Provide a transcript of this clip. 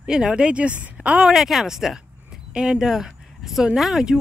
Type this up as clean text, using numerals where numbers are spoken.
You know, they just, all that kind of stuff. And so now you